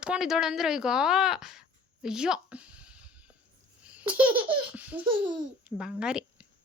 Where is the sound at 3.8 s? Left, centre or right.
Centre.